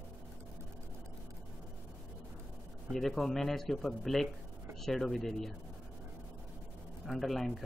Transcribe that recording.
ये देखो मैंने इसके ऊपर ब्लैक शेडो भी दे दिया, अंडरलाइन कर।